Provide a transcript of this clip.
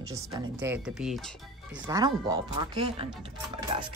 Just spent a day at the beach. Is that a wall pocket? I need to put my basket.